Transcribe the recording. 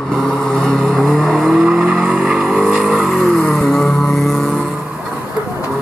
(no speech)